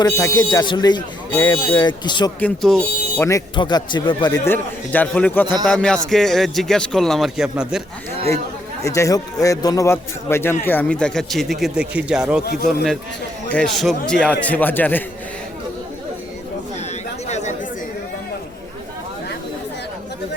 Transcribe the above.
করে থাকে যে আসলেই কৃষক কিন্তু অনেক ঠকাচ্ছে ব্যাপারীদের, যার ফলে কথাটা আমি আজকে জিজ্ঞেস করলাম আর কি আপনাদের। এই যাই হোক, ধন্যবাদ ভাইজানকে। আমি দেখাচ্ছি এদিকে দেখি যে আরও কী ধরনের সবজি আছে বাজারে।